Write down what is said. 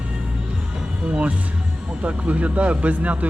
Ось, отак виглядає без знятої.